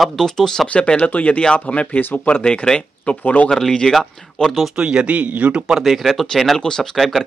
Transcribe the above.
अब दोस्तों सबसे पहले तो यदि आप हमें फेसबुक पर देख रहे हैं तो फॉलो कर लीजिएगा, और दोस्तों यदि यूट्यूब पर देख रहे हैं तो चैनल को सब्सक्राइब करके।